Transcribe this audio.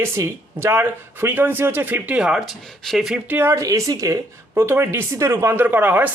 AC, যার frequency হচ্ছে 50 hertz, সেই 50 হার্জ এসিকে প্রথমে ডিসিতে রূপান্তর করা হয়।